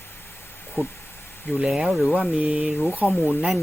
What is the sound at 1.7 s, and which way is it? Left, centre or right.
Speech, centre.